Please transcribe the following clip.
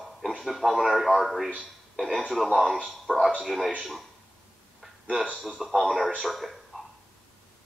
into the pulmonary arteries and into the lungs for oxygenation. This is the pulmonary circuit.